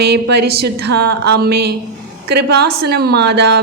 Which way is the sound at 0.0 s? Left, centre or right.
Right.